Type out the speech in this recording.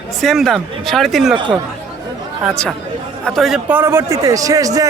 Same দাম 3.5 লক্ষ। আচ্ছা, আর তো এই যে পরবর্তীতে শেষ যে।